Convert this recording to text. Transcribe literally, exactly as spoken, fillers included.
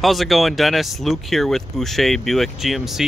How's it going, Dennis? Luke here with Boucher Buick G M C.